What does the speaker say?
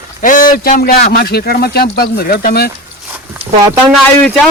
એ ચમ લ્યા, અમારા ખેતરમાં ચમ પગ મેલ્યો તમે? પતંગ આવ્યું છે.